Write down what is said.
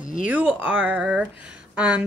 You are.